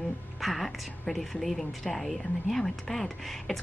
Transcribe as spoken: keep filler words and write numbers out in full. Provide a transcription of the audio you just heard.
Packed, ready for leaving today, and then yeah, went to bed. It's